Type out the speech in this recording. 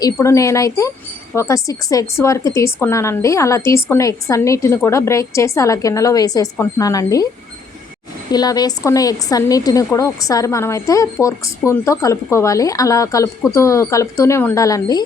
ఇప్పుడు నేనైతే ఒక 6 ఎగ్స్ వరకు తీసుకున్నానండి. అలా తీసుకున్న ఎగ్స్ అన్నిటిని కూడా బ్రేక్ చేసి అలా గిన్నెలో వేసేసుకుంటున్నానండి. ఇలా వేసుకున్న ఎగ్స్ అన్నిటిని కూడా ఒకసారి మనమైతే ఫోర్క్ స్పూన్తో కలుపుకోవాలి. అలా కలుపుతూనే ఉండాలండి.